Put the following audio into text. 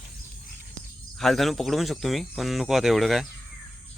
हात घालून पकडू पण शकतो मी, पण नको आता एवढं काय.